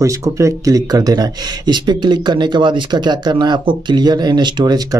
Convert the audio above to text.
इसको पे क्लिक कर देना है। इस पर क्लिक करने के बाद इसका क्या करना है, आपको clear and storage कर।